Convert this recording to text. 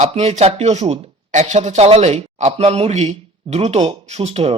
আপনি এই চারটি ওষুধ একসাথে চালালেই আপনার মুরগি দ্রুত সুস্থ হয়ে।